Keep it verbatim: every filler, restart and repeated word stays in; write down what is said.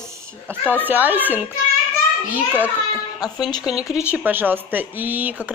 Остался айсинг. И как... Афонечка, не кричи, пожалуйста. И как